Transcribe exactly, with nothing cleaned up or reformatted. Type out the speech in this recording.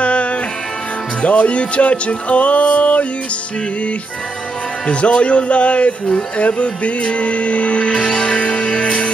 And all you touch and all you see is all your life will ever be.